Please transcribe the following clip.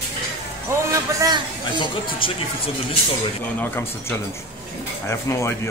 Oo nga pala. I forgot to check if it's on the list already. So now comes the challenge. I have no idea.